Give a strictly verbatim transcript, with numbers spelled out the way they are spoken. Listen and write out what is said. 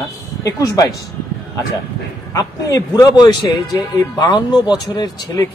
একুশ বাইশ। আচ্ছা, আপনি এই বুড়া বয়সে যে এই বাহান্ন বছরের ছেলেকে।